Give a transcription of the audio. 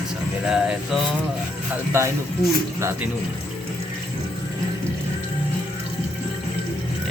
Sa kabila, ito, Albino Full Platinum.